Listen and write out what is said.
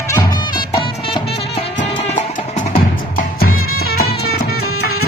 (no speech)